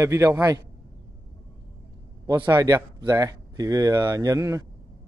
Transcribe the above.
Video hay, bonsai đẹp, rẻ thì nhấn.